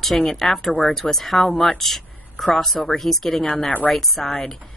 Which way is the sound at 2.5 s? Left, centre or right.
Centre.